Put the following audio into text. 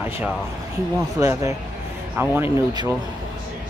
Y'all. He wants leather. I want it neutral.